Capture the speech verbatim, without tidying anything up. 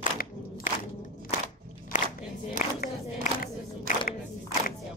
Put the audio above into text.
Kurusú. Vence luchas tenaces, su resistencia.